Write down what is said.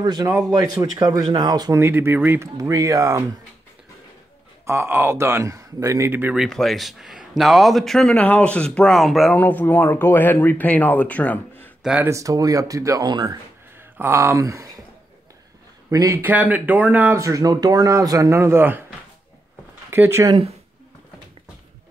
And all the light switch covers in the house will need to be all done. They need to be replaced. Now, all the trim in the house is brown, but I don't know if we want to go ahead and repaint all the trim. That is totally up to the owner. We need cabinet doorknobs. There's no doorknobs on none of the kitchen.